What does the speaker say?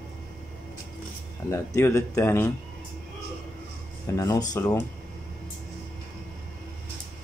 هلا الديود الثاني بدنا نوصله.